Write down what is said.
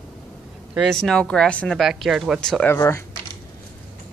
There is no grass in the backyard whatsoever.